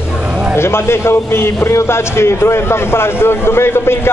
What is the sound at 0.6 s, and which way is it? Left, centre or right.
A man's voice, left.